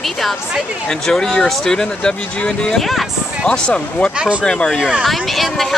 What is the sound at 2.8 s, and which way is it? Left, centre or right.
Speech, centre.